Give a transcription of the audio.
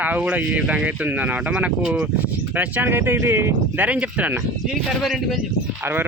ఆవు కూడా ఈ విధంగా అయితే ఉంది అనమాట. మనకు ప్రస్తుతానికి అయితే ఇది ధర ఏం చెప్తారన్న? దీనికి 62,000 చెప్తాను. 60.